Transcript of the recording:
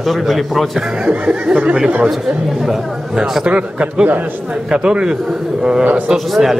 Которые были против, да. Которых тоже сняли.